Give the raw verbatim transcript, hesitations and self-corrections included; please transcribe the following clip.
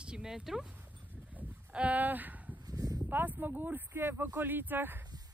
Metrów. E, pasmo górskie w okolicach.